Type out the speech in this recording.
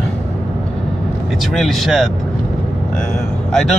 It's really sad. I don't.